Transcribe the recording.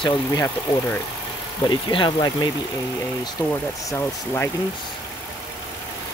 Tell you we have to order it. But if you have like maybe a store that sells lightings.